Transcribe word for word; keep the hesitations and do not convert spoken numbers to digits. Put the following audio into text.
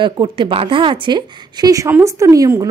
করতে বাধা আছে, সেই সমস্ত নিয়মগুলো।